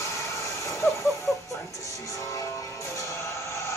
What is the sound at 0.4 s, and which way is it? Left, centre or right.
Vehicle, left.